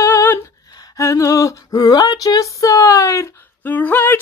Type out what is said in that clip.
And the righteous side, the